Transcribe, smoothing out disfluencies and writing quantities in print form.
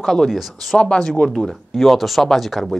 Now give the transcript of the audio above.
Calorias só à base de gordura e outra só à base de carboidrato,